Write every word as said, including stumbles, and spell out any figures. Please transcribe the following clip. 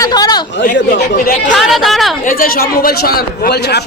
ধরো ধরো ধরো। এই যে সব মোবাইল সরান, মোবাইল সব।